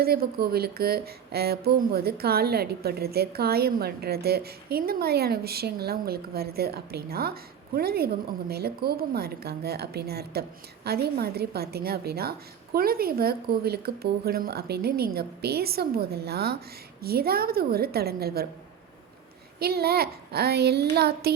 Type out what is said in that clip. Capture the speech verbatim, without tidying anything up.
குலதெய்வ கோவிலுக்கு போகும்போது காலில் அடிபடுறது, காயம் படுறது, இந்த மாதிரியான விஷயங்கள்லாம் உங்களுக்கு வருது அப்படின்னா குலதெய்வம் உங்கள் மேலே கோபமாக இருக்காங்க அப்படின்னு அர்த்தம். அதே மாதிரி பார்த்தீங்க அப்படின்னா குலதெய்வ கோவிலுக்கு போகணும் அப்படின்னு நீங்கள் பேசும்போதெல்லாம் ஏதாவது ஒரு தடங்கல் வரும். இல்லை எல்லாத்தையும்.